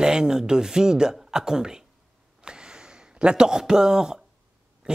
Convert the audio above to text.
Pleine de vide à combler. La torpeur,